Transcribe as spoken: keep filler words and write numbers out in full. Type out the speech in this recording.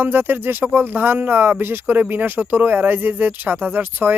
জাতের যে সকল ধান, বিশেষ করে বিনা সতেরো, অ্যারাইজেজের সাত হাজার ছয়।